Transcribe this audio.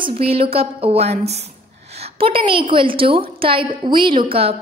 VLOOKUP once. Put an equal to, type VLOOKUP.